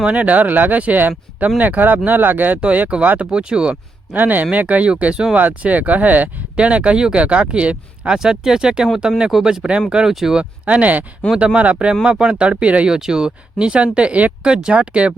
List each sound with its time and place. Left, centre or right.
0.0 s speech: right
4.1 s speech: right; by 10.3 s centre
10.7 s speech: right